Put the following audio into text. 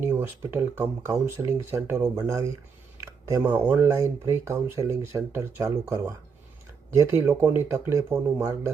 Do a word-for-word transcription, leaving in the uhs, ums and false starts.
Hospital કમ counselling સેન્ટરો બનાવી તેમાં online free counselling centre ચાલુ કરવા, જેથી લોકોની તકલીફોનું માર્ગદર્શન.